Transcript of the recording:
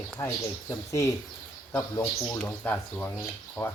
ทายเลขเซียมซีกับหลวงปู่หลวงตาสวง ขอ